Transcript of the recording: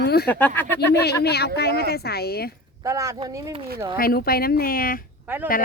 อีแม่ อีแม่เอาไก่มาแต่ไส ตลาดแถวนี้ไม่มีเหรอ ให้หนูไปนำแน่ ไปโลด